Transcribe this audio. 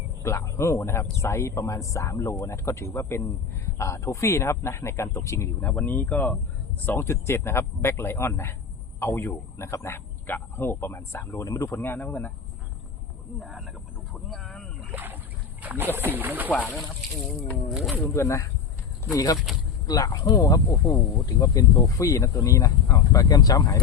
กระโห้นะครับไซส์ประมาณ 3 โลนะก็ถือว่าเป็น trophy นะครับนะในการตกชิงหลิวนะวันนี้ก็ 2.7 นะครับ Black Lion นะเอาอยู่นะครับนะกระโห้ประมาณ 3 โลเนี่ยมาดูผลงานนะเพื่อนนะ ผลงานนะครับมาดูผลงาน อันนี้ก็4 โมงกว่าแล้วนะครับโอ้โหเพื่อนๆนะ นี่ครับกระโห้ครับโอ้โหถือว่าเป็น trophy นะตัวนี้นะอ้าวปลาแก้มช้ำหาย